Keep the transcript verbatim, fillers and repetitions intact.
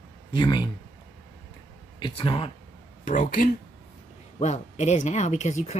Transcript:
You mean it's not broken? Well, it is now because you